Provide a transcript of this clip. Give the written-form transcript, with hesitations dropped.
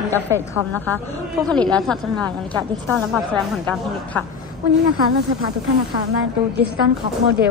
Interface Com นะคะ ผู้ผลิตและจัดจำหน่ายนาฬิกาดิจิตอลและบอร์ดแสดงผลการผลิตค่ะ วันนี้นะคะเราจะพาทุกท่านนะคะมาดู Digital Clock Model.